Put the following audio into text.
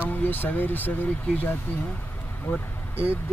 ये सवेरे सवेरे की जाती हैं और एक।